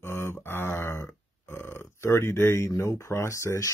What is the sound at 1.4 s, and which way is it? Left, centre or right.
Speech, left.